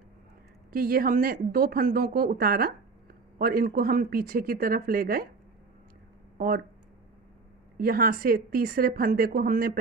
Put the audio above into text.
कि ये हमने दो फंदों को उतारा और इनको हम पीछे की तरफ ले गए और यहाँ से तीसरे फंदे को हमने।